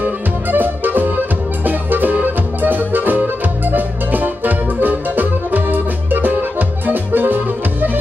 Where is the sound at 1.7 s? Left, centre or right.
Right.